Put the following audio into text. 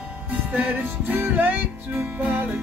That it's too late to apologize.